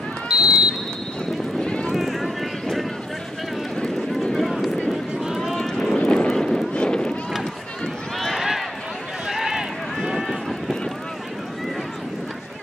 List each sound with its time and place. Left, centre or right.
0.4 s run: centre
1.6 s run: centre
2.0 s clip-clop: centre
4.4 s run: centre
5.6 s boat: centre
5.9 s vehicle: centre
6.3 s a sound: centre
6.7 s run: centre
8.2 s run: centre
9.3 s a sound: centre